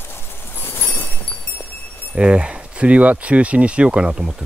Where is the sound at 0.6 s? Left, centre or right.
Left.